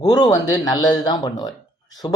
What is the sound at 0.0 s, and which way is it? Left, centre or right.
Speech, centre.